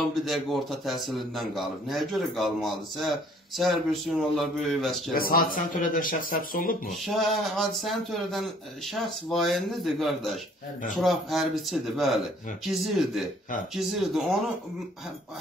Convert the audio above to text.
Bir dəqiqə orta təhsilindən qalıb. Nəyə görə qalmalıdır? Səhər bir gün onlar böyük əsgər Bəs hadisəni törədən şəxs həbs olunubmu? Hadisəni törədən şəxs vayenlidir qardaş. Turab hərbiçidir, bəli. Gizirdir. Gizirdir. Onu.